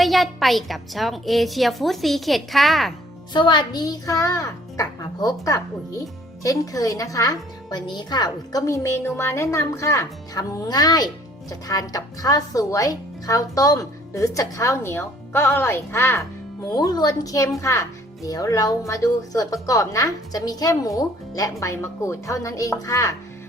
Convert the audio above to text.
ประหยัดไปกับช่องเอเชียฟู้ดซีเคร็ตค่ะ สวัสดีค่ะ กลับมาพบกับอุ๋ย เช่นเคยนะคะ วันนี้ค่ะอุ๋ยก็มีเมนูมาแนะนำค่ะทำง่ายจะทานกับข้าวสวย ข้าวต้ม หรือจะข้าวเหนียวก็อร่อยค่ะ หมูรวนเค็มค่ะ เดี๋ยวเรามาดูส่วนประกอบนะ จะมีแค่หมูและใบมะกรูดเท่านั้นเองค่ะ